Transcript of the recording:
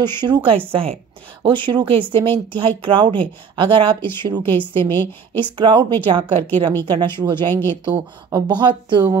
शुरू का हिस्सा है, उस शुरू के हिस्से में इंतहाई क्राउड है। अगर आप इस शुरू के हिस्से में इस क्राउड में जा कर के रमी करना शुरू हो जाएंगे तो बहुत।